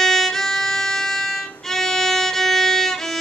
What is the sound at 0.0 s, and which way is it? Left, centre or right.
Violin, centre.